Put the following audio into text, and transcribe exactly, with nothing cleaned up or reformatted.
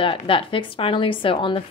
That, that fixed finally. So on the